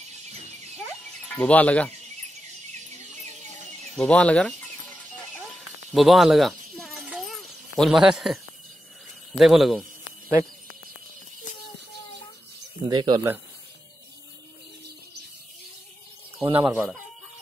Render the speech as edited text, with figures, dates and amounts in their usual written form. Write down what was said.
बुबा लगा, बुबा लगा, बुबा लगा। कौन मारा? देख वो लगो, देख देख और कौन ना मार पड़ा।